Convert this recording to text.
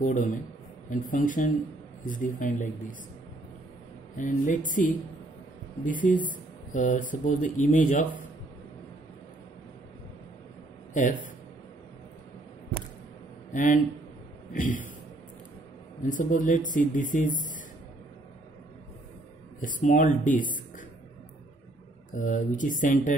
Codomain, and function is defined like this. And let's see, this is suppose the image of f, and suppose let's see this is a small disc which is centered.